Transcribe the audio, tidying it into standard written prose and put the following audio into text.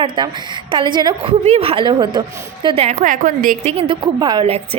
পারতাম তাহলে যেন খুবই ভালো হতো। তো দেখো এখন দেখতে কিন্তু খুব ভালো লাগছে।